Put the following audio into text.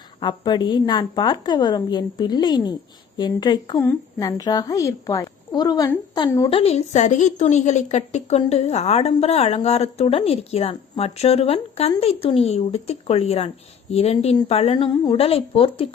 அப்படி நான் பார்க்க வரும் என் பிள்ளை நீ என்றைக்கும் நன்றாக இருப்பாய். ஒருவன் தன் உடலில் சரிகை துணிகளை கட்டிக்கொண்டு ஆடம்பர அலங்காரத்துடன் இருக்கிறான். மற்றொருவன் கந்தை துணியை உடுத்திக் கொள்கிறான். இரண்டின் பலனும் உடலை போர்த்தி.